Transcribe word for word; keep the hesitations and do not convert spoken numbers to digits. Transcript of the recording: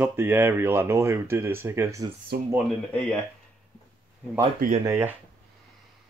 Not the aerial, I know who did it, because it's someone in here. It might be in here.